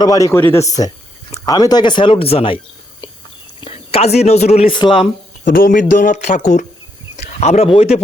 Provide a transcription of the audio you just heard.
বাড়ি করে দিচ্ছে। আমি তাকে স্যালুট জানাই। কাজী নজরুল ইসলাম, রবীন্দ্রনাথ ঠাকুর, আমরা বইতে।